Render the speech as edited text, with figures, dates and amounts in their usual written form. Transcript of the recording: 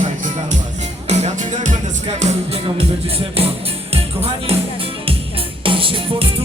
Słuchajcie, dla was. Ja tu i tak będę skakał i biegał, mi będzie ciepło. Kochani, dzisiaj.